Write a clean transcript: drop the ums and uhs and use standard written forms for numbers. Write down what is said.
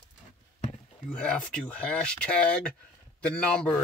You have to hashtag the number.